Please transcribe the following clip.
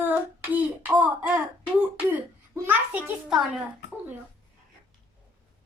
I, O, Ö, U, Ü. Bunlar 8 tane oluyor.